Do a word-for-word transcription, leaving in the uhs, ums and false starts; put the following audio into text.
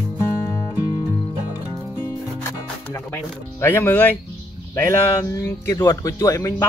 Đấy nha mọi người, đây là cái ruột của chuỗi mình bóc.